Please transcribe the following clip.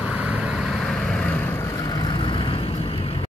(no speech)